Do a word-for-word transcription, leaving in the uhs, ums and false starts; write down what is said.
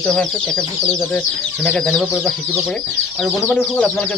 হৈ আছে, তেখেতসকলেও যাতে ধুনীয়াকৈ জানিব পাৰে বা শিকিব পাৰে। আৰু বন্ধু বান্ধৱীসকল, আপোনালোকে।